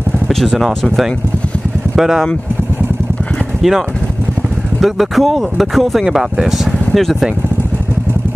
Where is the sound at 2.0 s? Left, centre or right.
Centre.